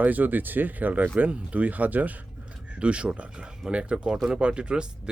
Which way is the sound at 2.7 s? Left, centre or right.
Right.